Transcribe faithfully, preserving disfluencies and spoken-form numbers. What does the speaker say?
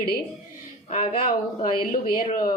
ಬಿಡಿ. ಆಗ ಅವು ಎಲ್ಲೂ ಬೇರು.